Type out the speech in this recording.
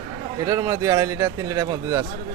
এটার মনে হয় 2-2.5 লিটার 3 লিটার মধ্যে দুধ আছে।